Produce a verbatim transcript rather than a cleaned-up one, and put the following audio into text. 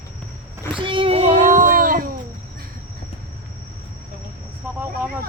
조심. 우와. 사과가 하나.